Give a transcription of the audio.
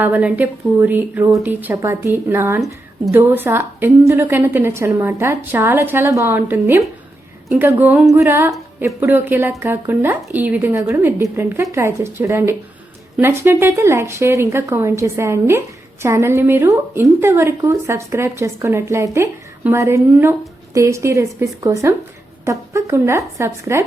కావాలంటే పూరి, రోటీ, చపాతీ, నాన్, దోశ ఎందులోకైనా తినచ్చు అనమాట. చాలా చాలా బాగుంటుంది. ఇంకా గోంగూర ఎప్పుడు ఒకేలా కాకుండా ఈ విధంగా కూడా మీరు డిఫరెంట్గా ట్రై చేసి చూడండి. నచ్చినట్టయితే లైక్, షేర్ ఇంకా కామెంట్ చేసేయండి. ఛానల్ని మీరు ఇంతవరకు సబ్స్క్రైబ్ చేసుకున్నట్లయితే మరెన్నో టేస్టీ రెసిపీస్ కోసం తప్పకుండా సబ్స్క్రైబ్.